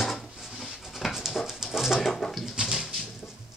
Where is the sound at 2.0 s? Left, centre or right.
Centre.